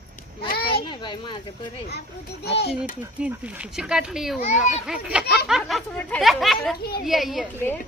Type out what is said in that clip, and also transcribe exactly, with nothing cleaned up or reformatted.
नाही बाई, माझं बरं आहे. चिकाटली येऊन. ये ये.